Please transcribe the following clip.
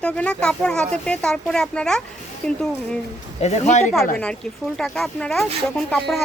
হবে না, কাপড় হাতে পেয়ে তারপরে আপনারা কিন্তু নিতে পারবেন আর কি। ফুল টাকা আপনারা যখন কাপড়।